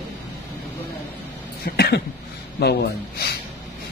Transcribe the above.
Bawal.